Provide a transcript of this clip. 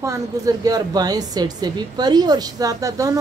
तूफान गुजर गया और बाएं साइड से भी परी और शहजादा दोनों।